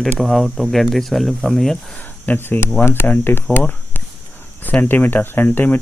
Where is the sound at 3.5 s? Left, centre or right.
Left.